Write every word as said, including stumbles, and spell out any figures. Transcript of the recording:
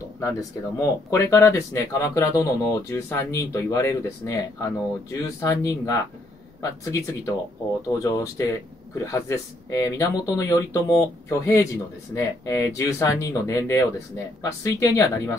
なんですけども、これからですね、鎌倉殿のじゅうさんにんと言われるですね、あの、じゅうさんにんが、まあ、次々と登場してくるはずです。えー、源頼朝挙兵時のですね、えー、じゅうさんにんの年齢をですね、まあ、推定にはなりま